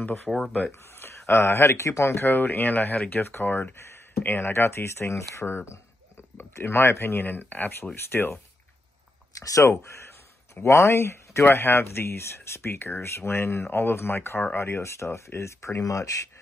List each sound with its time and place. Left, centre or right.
0.3 s speech: centre
0.8 s speech: left
9.3 s speech: left
9.7 s speech: left
15.8 s speech: left